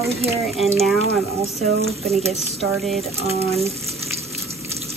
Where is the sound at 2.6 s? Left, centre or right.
Centre.